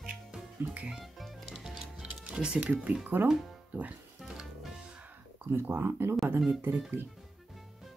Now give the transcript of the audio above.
Ok, questo è più piccolo, dov'è? Come qua, e lo vado a mettere qui.